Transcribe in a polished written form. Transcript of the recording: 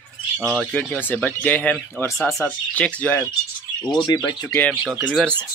चींटियों से बच गए हैं और साथ साथ चिक्स जो है वो भी बच चुके हैं, क्योंकि व्यूअर्स।